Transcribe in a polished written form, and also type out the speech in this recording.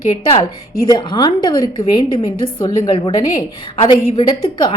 கேட்டால், இது ஆண்டவருக்கு வேண்டும் என்று சொல்லுங்கள். உடனே அதை இவ்விடத்துக்கு.